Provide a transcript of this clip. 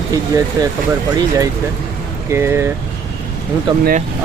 જે છે ખબર પડી જાય છે કે હું તમને.